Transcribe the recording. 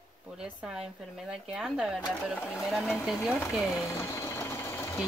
Por esa enfermedad que anda, ¿verdad? Pero primeramente Dios que